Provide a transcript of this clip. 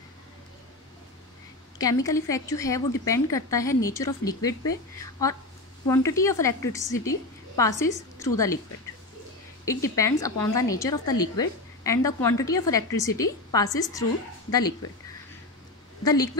Chemical effect जो है वो depend करता है nature of liquid पे और quantity of electricity passes through the liquid. It depends upon the nature of the liquid and the quantity of electricity passes through the liquid. The liquid.